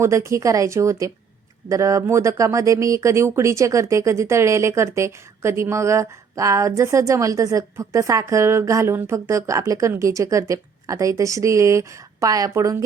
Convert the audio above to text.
मोदकही करायचे होते. तर मोदकामध्ये मी कधी उकडीचे करते, कधी तळलेले करते, कधी मग जसं जमेल तसं फक्त साखर घालून फक्त आपले कणकेचे करते. आता इथं श्री पाया पडून.